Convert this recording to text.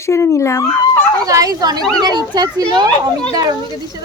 সেরে নিলাম। তো গাইস, অনেক দিনের ইচ্ছা ছিল অমিতদা আর অমিতাদির সাথে।